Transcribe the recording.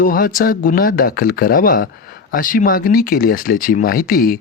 गुन्हा दाखल करावा अशी मागणी केली असल्याची माहिती.